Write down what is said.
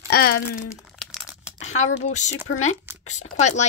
Haribo Supermix. I quite like.